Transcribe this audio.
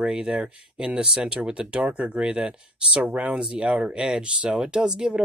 Gray there in the center with the darker gray that surrounds the outer edge. So it does give it a